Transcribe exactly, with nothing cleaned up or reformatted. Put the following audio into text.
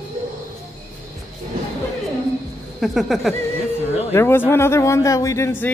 It's really There was one other one that we didn't see.